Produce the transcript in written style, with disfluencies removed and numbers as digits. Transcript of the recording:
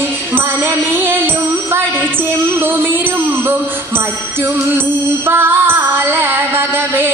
മനമിയലും പടി ചെമ്പുമിരുമ്പും മറ്റും പാലവക.